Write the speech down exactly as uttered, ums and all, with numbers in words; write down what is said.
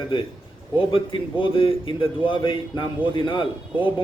கோபத்தின் போது இந்த துவாவை நாம் ஓதினால் கோபம்.